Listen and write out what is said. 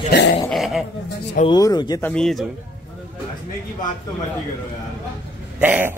शऊर हो गया, तमीज हो। हंसने की बात तो मत ही करो यार।